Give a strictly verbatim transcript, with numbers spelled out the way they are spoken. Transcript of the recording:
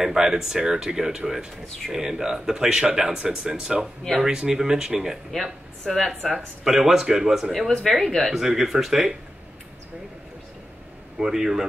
Invited Sarah to go to it. That's true. And uh, the place shut down since then, so Yeah. no reason even mentioning it. Yep. So that sucks. But it was good, wasn't it? It was very good. Was it a good first date? It's a very good first date. What do you remember?